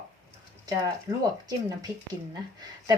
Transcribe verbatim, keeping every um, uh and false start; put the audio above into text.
จะลวกจิ้มน้ำพริกกินนะ แต่